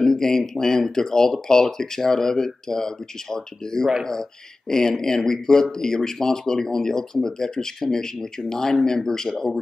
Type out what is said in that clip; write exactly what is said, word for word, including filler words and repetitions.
New game plan. We took all the politics out of it, uh, which is hard to do. Right. Uh, and, and we put the responsibility on the Oklahoma Veterans Commission, which are nine members that